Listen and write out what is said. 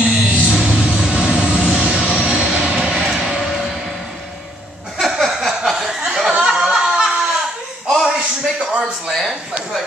Oh, hey, should we make the arms land? Like.